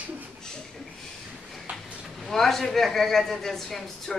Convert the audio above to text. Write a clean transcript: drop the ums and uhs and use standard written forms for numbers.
Moi, je vais regarder des films sur.